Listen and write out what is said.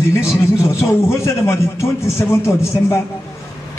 He lives in Ibuzo. So we hosted them on the 27th of December.